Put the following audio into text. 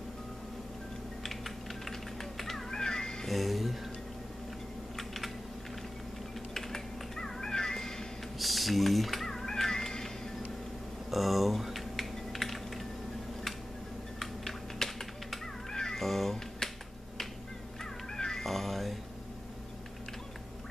A Z O O I.